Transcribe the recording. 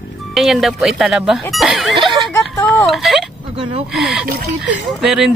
Yan daw po ay talaba. Ito, gato. Pagalaw ko nagkipit. Pero.